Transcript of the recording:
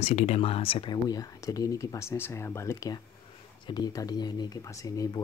Masih di Dema CPU ya. Jadi ini kipasnya saya balik ya. Jadi tadinya ini kipas ini buat